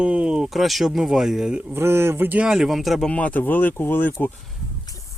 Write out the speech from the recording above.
Краще обмиває. В ідеалі вам треба мати велику-велику.